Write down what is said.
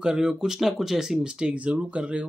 कर रहे हो, कुछ ना कुछ ऐसी मिस्टेक ज़रूर कर रहे हो।